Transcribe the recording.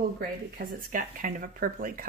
Gray because it's got kind of a purpley color.